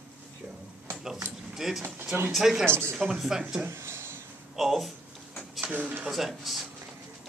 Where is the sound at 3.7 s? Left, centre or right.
Right.